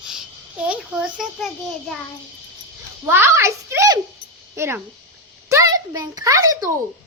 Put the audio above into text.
এই খোসাটা দিয়ে যায়। Wow, ice cream! এরম ব্যাং খালি তো।